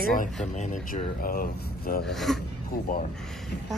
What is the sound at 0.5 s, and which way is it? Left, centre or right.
Speech, left.